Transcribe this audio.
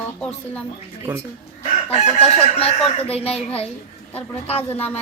করছিলাম কিছু, তারপর তার সৎমায় করতে দেয় নাই ভাই, তারপরে কাজে নামায়।